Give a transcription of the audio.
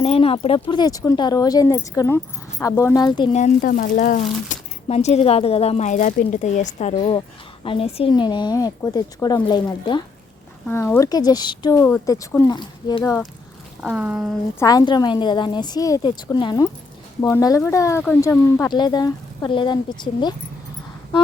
నేను అప్పుడప్పుడు తెచ్చుకుంటా, రోజేం తెచ్చుకోను. ఆ బోండాలు తినేంత మళ్ళా మంచిది కాదు కదా, మైదా పిండితో చేస్తారు అనేసి నేనేం ఎక్కువ తెచ్చుకోవడం లే ఈ మధ్య. ఊరికే జస్ట్ తెచ్చుకున్నా, ఏదో సాయంత్రం అయింది కదా అనేసి తెచ్చుకున్నాను. బోండాలు కూడా కొంచెం పర్లేదు పర్లేదు అనిపించింది.